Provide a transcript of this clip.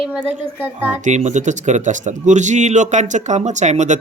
मदतच करतात. ते मदतच करत असतात. गुरुजी लोकांचं कामच आहे मदत.